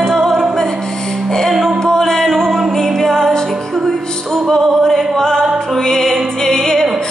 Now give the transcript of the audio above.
Dorme e nu bole nun mi piace più sto cuore quattro vienti e io.